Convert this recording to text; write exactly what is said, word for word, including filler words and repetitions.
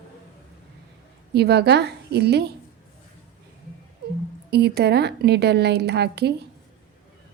ಇವಾಗ ಇಲ್ಲಿ ಈ ಥರ ನಿಡಲ್ನ ಇಲ್ಲಿ ಹಾಕಿ.